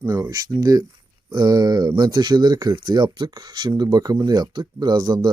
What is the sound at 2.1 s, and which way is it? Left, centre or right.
Speech, right.